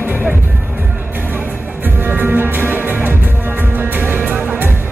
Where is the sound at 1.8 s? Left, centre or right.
Right.